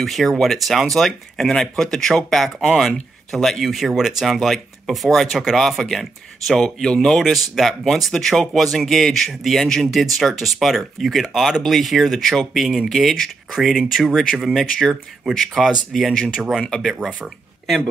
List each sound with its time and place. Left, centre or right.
0.0 s speech: centre
13.5 s speech: centre
16.9 s speech: centre